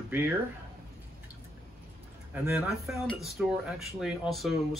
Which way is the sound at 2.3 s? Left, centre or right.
Centre.